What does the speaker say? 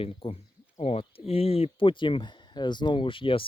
От. І потім знову ж я.